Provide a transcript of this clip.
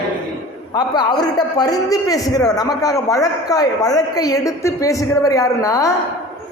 அப்ப அவர்கிட்ட பரிந்து பேசுகிறவர், நமக்காக வழக்கை எடுத்து பேசுகிறவர் யாருன்னா?